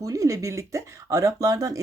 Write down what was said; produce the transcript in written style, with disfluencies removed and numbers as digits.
Ile birlikte Araplardan.